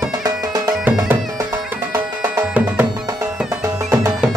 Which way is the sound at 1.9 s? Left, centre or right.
Right.